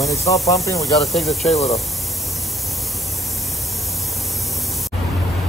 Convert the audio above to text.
When it's not pumping, we got to take the trailer off.